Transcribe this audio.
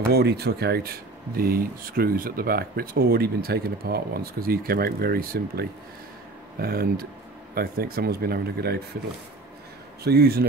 I've already took out the screws at the back, but it's already been taken apart once because these came out very simply, and I think someone's been having a good old fiddle. So using a